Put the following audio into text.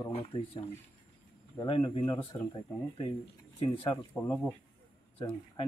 Borokno twi chwng belai no bini oro swrwngthai tongo tei chini sir Utpal no bo chwng.